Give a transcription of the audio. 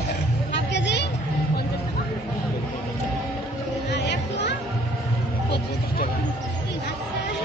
Half KG 50 টাকা। এক পোয়া 25 টাকা।